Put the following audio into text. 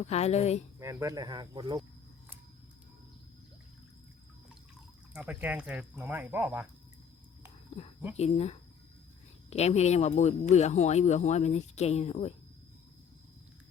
ขายเลย แมนเบิดเลยหากบนโลก เอาไปแกงใส่หน่อไม้บ่วะ กินนะ แกงเพียงยังว่าเบื่อหอยเบื่อหอยมันจะแกงนะโอ้ย